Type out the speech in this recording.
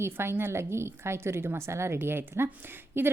ಈ ಫೈನಲಾಗಿ ಕಾಯಿ ತುರಿದು ಮಸಾಲ ರೆಡಿ ಆಯ್ತಲ್ಲ, ಇದರ.